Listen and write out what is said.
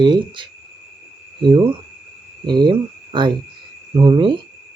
HUMI, ভূমি।